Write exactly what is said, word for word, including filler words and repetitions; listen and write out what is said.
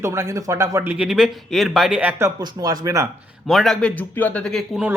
তোমরা কিন্তু ফটাফট লিখে নিবে, এর বাইরে একটা প্রশ্ন আসবে না। মনে রাখবে, যুক্তি অধ্যায় থেকে কোনো।